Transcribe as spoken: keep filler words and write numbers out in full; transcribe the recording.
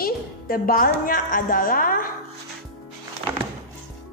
Tebalnya adalah.